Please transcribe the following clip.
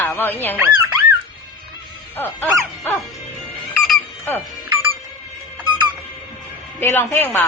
เว้าอีหยังลูก เออ เออ เออ เออ เดร้องเพลงบ่